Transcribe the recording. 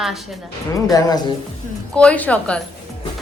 আসে না। ব্যাং আছে। কই সকাল?